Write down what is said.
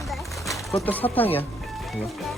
그것도 사탕이야. 이거.